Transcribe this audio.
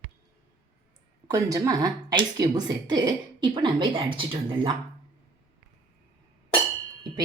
கொஞ்சமாக ஐஸ் க்யூபும் சேர்த்து இப்போ நம்ம இதை அடிச்சுட்டு வந்துடலாம். இப்போ.